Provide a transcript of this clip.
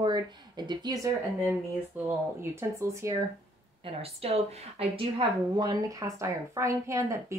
A diffuser, and then these little utensils here and our stove. I do have one cast iron frying pan that